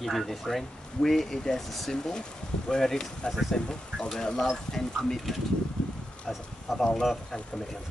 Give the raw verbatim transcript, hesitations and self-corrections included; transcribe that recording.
Give you this ring. Wear it as a symbol Wear it as a symbol of our love and commitment. As of our love and commitment.